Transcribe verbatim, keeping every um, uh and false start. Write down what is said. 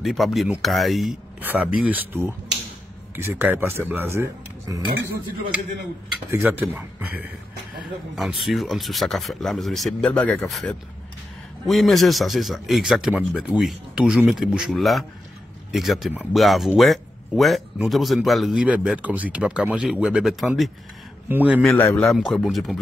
Pa bliye nou kay Fabi Resto, ki se kay Pastè Blaze. Exactement. Ann suiv, ann suiv sa k ap fèt la, mezanmi, se bèl bagay k ap fèt. Wi, men se sa, se sa. Exactement, Bébête. Wi, toujou mete bouch ou la. Exactement. Bravo. Wè, wè, nou te panse nou pral ri Bébête, kòm si ki pap ka manje. Wè, Bébête tande. Mwen renmen live la, mwen kwè Bondye pran.